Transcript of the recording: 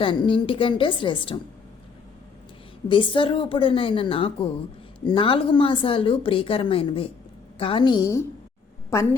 వాటన్నింటికంటే శ్రేష్టం. విశ్వరూపుడనైన నాకు 4 మాసాలు ప్రియకరమైనవే. కానీ 12.